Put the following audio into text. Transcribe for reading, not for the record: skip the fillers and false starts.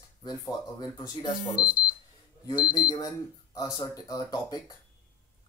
Will proceed as follows. You will be given a certain topic.